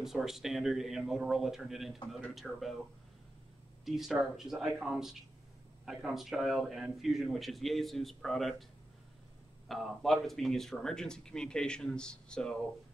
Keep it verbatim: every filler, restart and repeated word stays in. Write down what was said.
Source standard, and Motorola turned it into MOTOTRBO. D-Star, which is ICOM's, ICOM's child, and Fusion, which is Yaesu's product. Uh, a lot of it's being used for emergency communications, so.